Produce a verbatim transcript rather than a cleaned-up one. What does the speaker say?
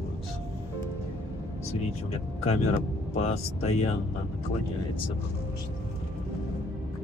Вот. Извините, у меня камера постоянно наклоняется, потому что